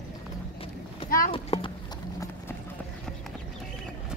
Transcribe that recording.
Yang.